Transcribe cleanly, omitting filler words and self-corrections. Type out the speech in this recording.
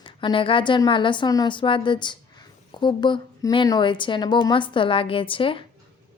અને ગાજરમાં લસણનો સ્વાદ જ ખૂબ મેન હોય છે અને બહુ મસ્ત લાગે છે.